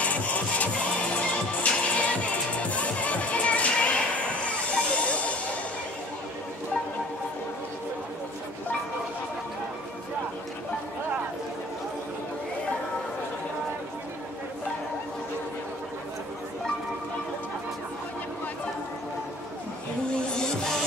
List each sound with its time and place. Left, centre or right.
0.0 s music: left
4.5 s hiss: left
20.2 s music: centre